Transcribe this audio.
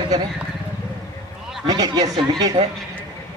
करें। Wicket, yes wicket है।